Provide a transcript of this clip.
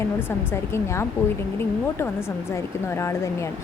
എന്നോട് സംസാരിക്കാൻ ഞാൻ പോയില്ലെങ്കിലും ഇങ്ങോട്ട് വന്ന് സംസാരിക്കുന്ന ഒരാൾ തന്നെയാണ്.